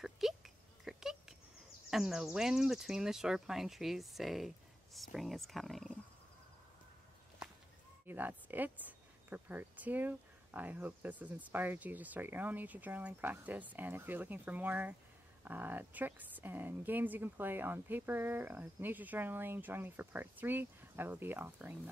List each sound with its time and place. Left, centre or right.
0.0 s a sound: centre
1.9 s speech: centre
8.1 s speech: right